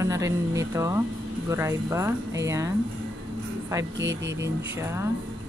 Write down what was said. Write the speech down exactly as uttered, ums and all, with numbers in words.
Na rin nito, Guraiba. Ayan. five K D din siya.